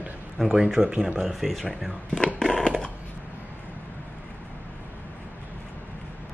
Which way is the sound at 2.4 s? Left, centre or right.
Centre.